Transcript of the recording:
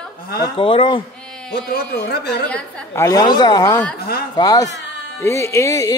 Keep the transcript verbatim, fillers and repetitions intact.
Ajá. Jocoro. Otro, otro, rápido, rápido. Alianza, ajá. Ajá. Faz. Y, y,